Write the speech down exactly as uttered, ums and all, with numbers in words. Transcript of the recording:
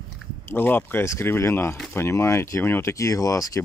Лапка искривлена, понимаете? У него такие глазки.